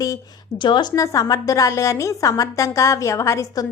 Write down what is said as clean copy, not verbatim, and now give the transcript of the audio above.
జ్యోత్స్న సమర్థురాలు అని సమర్థంగా వ్యవహరిస్తుంది.